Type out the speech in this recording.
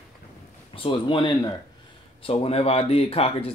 So it's one in there. So whenever I did cock it, just